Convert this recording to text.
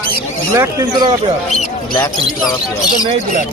Black 300 টাকা pair. Black 300 টাকা pair. নেই ব্ল্যাক।